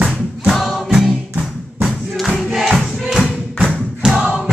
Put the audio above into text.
Call me to engage me. Call